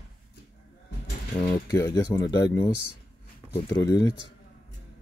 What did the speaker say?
Okay, I just want to diagnose control unit.